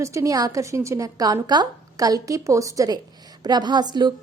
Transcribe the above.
దృష్టిని ఆకర్షించిన కానుక కల్కి పోస్టరే. ప్రభాస్ లుక్,